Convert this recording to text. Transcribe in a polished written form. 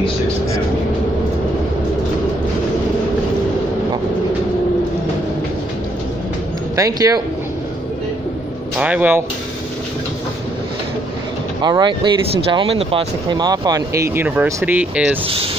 6th Avenue. Oh. Thank you. I will. All right, ladies and gentlemen, the bus that came off on 8 University is